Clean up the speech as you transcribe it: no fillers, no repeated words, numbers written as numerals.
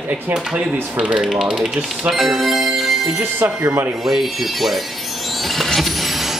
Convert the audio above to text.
I can't play these for very long. They just suck your money way too quick.